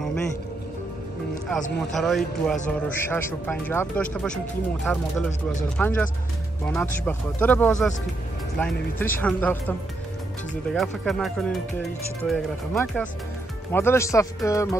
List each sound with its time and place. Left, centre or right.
1.8 s speech: centre